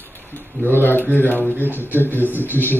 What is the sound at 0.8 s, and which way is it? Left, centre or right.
Speech, left.